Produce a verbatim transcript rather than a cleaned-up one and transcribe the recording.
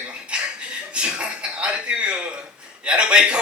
ಅಂತ. So, ಆ ರೀತಿ ಯಾರೋ ಬೈಕ್.